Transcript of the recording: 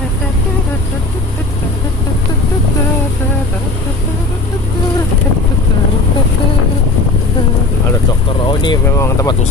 Ada dokter. Oh, ini memang tempat.